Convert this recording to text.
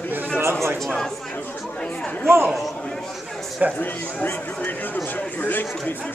So I was like, wow. Whoa! Redo themselves, or they could be.